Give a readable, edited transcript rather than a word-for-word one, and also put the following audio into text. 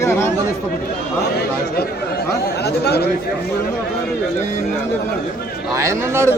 ఆయన ఉన్నాడు.